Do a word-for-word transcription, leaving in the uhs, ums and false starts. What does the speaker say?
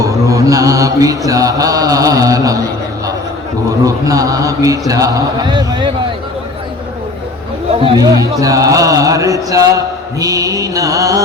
Corona বিচার আল্লাহ, corona বিচার, বিচার চাহি না।